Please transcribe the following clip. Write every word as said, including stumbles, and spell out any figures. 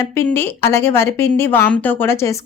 పిండి అలాగే వరిపిండి వాముతో కూడా చేసుకో.